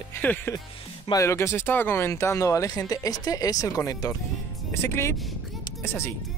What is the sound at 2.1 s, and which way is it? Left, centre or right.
Speech, left.